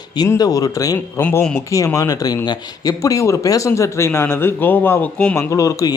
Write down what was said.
இந்த ஒரு ட்ரெயின் ரொம்பவும் முக்கியமான ட்ரெயினுங்க. எப்படி ஒரு பேசஞ்சர் ட்ரெயினானது கோவாவுக்கும் மங்களூருக்கும்